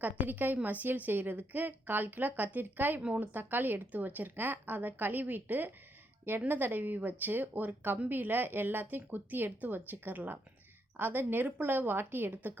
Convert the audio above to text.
கத்திரிக்காய் மசியல் செய்கிறதுக்கு 1/4 கிலோ கத்திரிக்காய், 3 தக்காளி எடுத்து வச்சுருக்கேன். அதை கழுவிட்டு எண்ணெய் தடவி வச்சு ஒரு கம்பியில் எல்லாத்தையும் குத்தி எடுத்து வச்சுக்கிறலாம். அதை நெருப்பில் வாட்டி எடுத்துக்க.